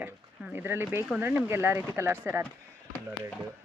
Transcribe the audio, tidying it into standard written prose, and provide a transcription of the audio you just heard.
ಇದರಲ್ಲಿ ಬೇಕು ಅಂದರೆ ನಿಮ್ಗೆ ಎಲ್ಲ ರೀತಿ ಕಲರ್ಸ್ ಇರತ್ತೆ. ಎಲ್ಲ ರೆಡ್.